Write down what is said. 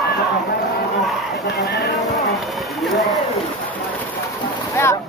Ayo.